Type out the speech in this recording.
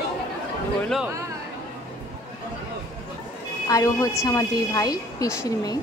আর ও হচ্ছে আমার দুই ভাই, পিসির মেয়ে।